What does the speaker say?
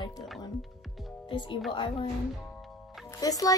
Like that one. This evil eye one. This like.